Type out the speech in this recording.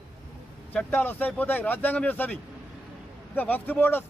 చట్టాలు వస్తాయి పోతాయి, రాజ్యాంగం చేస్తుంది. ఇంకా వక్ఫ్ బోర్డు.